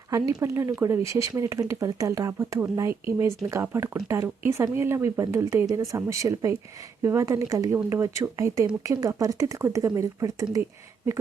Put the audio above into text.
అన్ని పనులను కూడా విశేషమైనటువంటి ఫలితాలు రాబోతూ ఉన్నాయి. ఇమేజ్ని కాపాడుకుంటారు. ఈ సమయంలో మీ బంధువులతో ఏదైనా సమస్యలపై వివాదాన్ని కలిగి ఉండవచ్చు. అయితే ముఖ్యంగా పరిస్థితి కొద్దిగా మెరుగుపడుతుంది. మీకు.